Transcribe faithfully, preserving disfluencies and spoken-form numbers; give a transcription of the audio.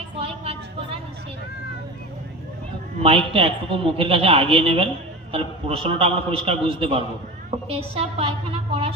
কয় কাজ করা নিষেধ? মাইকটা একটুকু মুখের কাছে আগিয়ে নেবেন, তাহলে প্রশ্নটা আমরা পরিষ্কার বুঝতে পারবো। পেশাব পায়খানা করার।